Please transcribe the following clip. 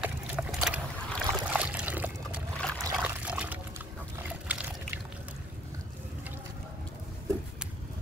(no speech)